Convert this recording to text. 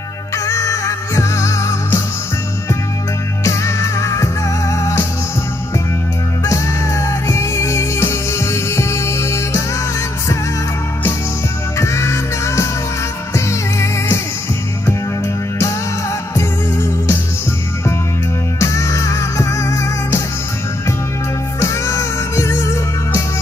I'm young, I know, but even so, I know a thing or two. I learned from you.